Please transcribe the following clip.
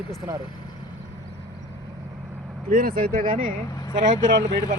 చూపిస్తున్నారు. క్లియరెన్స్ అయితే కానీ సరిహద్దు రాళ్ళు బయటపడ.